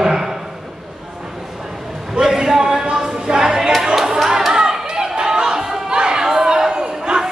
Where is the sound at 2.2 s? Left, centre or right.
Right.